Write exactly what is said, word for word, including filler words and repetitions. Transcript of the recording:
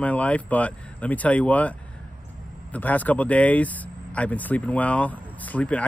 My life, but let me tell you what, the past couple days, I've been sleeping well, sleeping.